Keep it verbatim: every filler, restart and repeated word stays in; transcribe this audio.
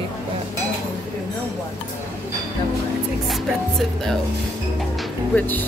But it's expensive though, which